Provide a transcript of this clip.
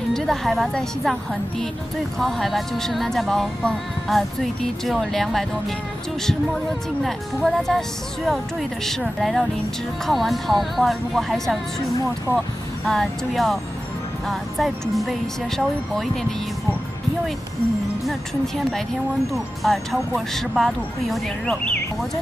林芝的海拔在西藏很低，最高海拔就是那迦宝峰，最低只有200多米，就是墨脱境内。不过大家需要注意的是，来到林芝看完桃花，如果还想去墨脱，就要再准备一些稍微薄一点的衣服，因为那春天白天温度超过18度会有点热。我觉得。